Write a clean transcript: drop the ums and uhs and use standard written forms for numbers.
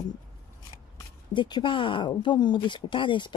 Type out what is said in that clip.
Deci vom discuta despre